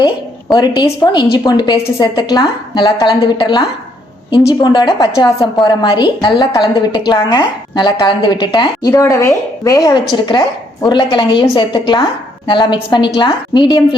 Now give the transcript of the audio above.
ஒரு டீஸ்பூன் இஞ்சி பூண்டு பேஸ்ட் சேர்த்துக்கலாம். நல்லா கலந்து விட்டுறலாம். இஞ்சி பூண்டோட பச்சை வாசம் போற மாதிரி நல்லா கலந்து விட்டுக்கலாங்க. நல்லா கலந்து விட்டுட்டேன். இதோடவே வேக வச்சிருக்கிற உருளைக்கிழங்கையும் சேர்த்துக்கலாம். நல்லா மிக்ஸ் பண்ணிக்கலாம். மீடியம்.